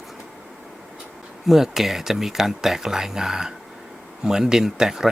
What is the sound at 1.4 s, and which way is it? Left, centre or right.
Speech, centre.